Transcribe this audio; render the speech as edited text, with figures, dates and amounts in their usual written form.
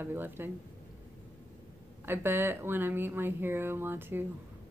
Heavy lifting. I bet when I meet my hero, Matu.